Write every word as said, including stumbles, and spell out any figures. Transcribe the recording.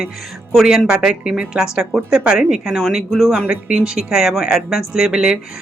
Korean butter ক্রিমের ক্লাসটা করতে পারেন। এখানে অনেকগুলো আমরা ক্রিম শিখাই এবং অ্যাডভান্স লেভেলের।